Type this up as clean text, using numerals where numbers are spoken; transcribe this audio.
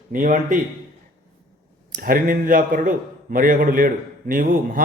నీ వంటి హరినిందాపరుడు మరి ఒకడు లేడు. నీవు.